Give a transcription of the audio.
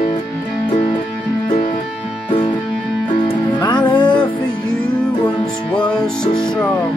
My love for you once was so strong.